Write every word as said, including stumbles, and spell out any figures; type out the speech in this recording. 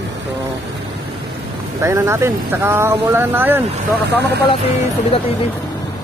So hintayin na natin. Tsaka umulan na ngayon. So kasama ko pala si Subida T V.